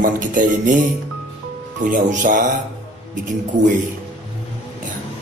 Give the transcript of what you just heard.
Teman kita ini punya usaha bikin kue. Ya.